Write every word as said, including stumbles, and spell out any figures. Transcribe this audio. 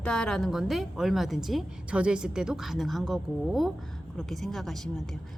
없다라는 건데 얼마든지 젖어 있을 때도 가능한 거고 그렇게 생각하시면 돼요.